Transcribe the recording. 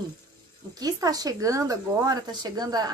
O que está chegando agora, está chegando